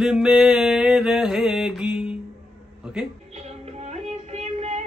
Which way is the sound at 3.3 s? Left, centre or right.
Right.